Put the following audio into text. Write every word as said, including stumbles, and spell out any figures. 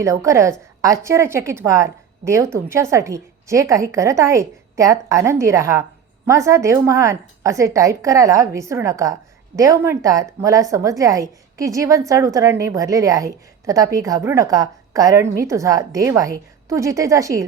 लवकरच आश्चर्यचकित व्हाल. देव तुमच्यासाठी जे काही करत आहेत त्यात आनंदी राहा. माझा देव महान असे टाईप करायला विसरू नका. देव म्हणतात, मला समजले आहे की जीवन चढ उतारांनी भरलेले आहे. तथापि घाबरू नका, कारण मी तुझा देव आहे. तू जिथे जाशील.